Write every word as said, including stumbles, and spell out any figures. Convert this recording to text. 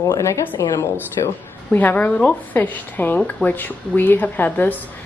And I guess animals too. We have our little fish tank, which we have had this.